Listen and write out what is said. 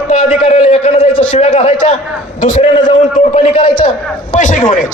अधिकाऱ्याला एकानं जायचं, शिव्या घालायच्या, दुसऱ्यानं जाऊन तोडपाणी करायचं, पैसे घेऊन यायचे.